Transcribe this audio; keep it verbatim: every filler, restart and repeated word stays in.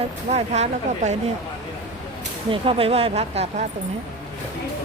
ไหว้พระแล้วก็ไปเนี่ย เนี่ยเข้าไปไหว้พระกราบพระตรงนี้